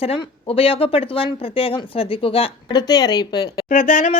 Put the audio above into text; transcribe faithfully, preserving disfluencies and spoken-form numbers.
ഉപയോഗപ്പെടുത്തുവാൻ പ്രത്യേകം ശ്രദ്ധിക്കുക. അടുത്ത അറിയിപ്പ്. പ്രധാനമന്ത്രി.